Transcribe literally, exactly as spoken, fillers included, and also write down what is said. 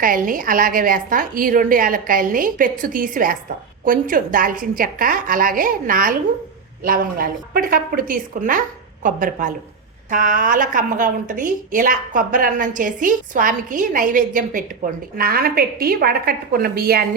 కాయల్ని అలాగే వేస్తాం. ఈ రెండు యాలక్కాయల్ని పెచ్చు తీసి వేస్తాం. కొంచెం దాల్చిన చెక్క, అలాగే నాలుగు లవంగాలు, అప్పటికప్పుడు తీసుకున్న కొబ్బరి పాలు. చాలా కమ్మగా ఉంటుంది. ఇలా కొబ్బరి అన్నం చేసి స్వామికి నైవేద్యం పెట్టుకోండి. నానపెట్టి వడకట్టుకున్న బియ్యాన్ని.